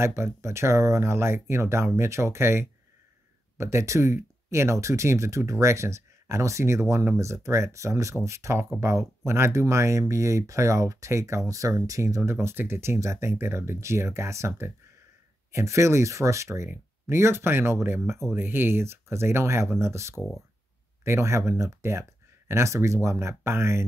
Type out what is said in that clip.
Like Banchero and I like, Donovan Mitchell, okay. But they're two teams in two directions. I don't see neither one of them as a threat. So I'm just going to talk about when I do my NBA playoff take on certain teams, I'm just going to stick to teams I think that are legit or got something. And Philly's frustrating. New York's playing over their heads because they don't have another score. They don't have enough depth. And that's the reason why I'm not buying.